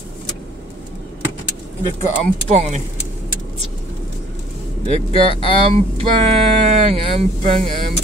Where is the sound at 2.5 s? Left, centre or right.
Right.